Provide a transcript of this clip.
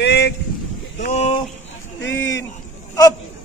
1 2 3 up.